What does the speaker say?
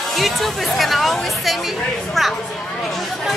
YouTube is gonna always send me crap.